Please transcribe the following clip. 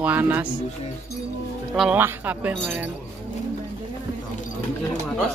Panas. Lelah kabeh malian.